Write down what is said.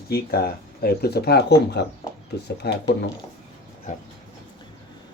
จิกาพฤษภาคมครับพฤษภาคมเนาะ ครับ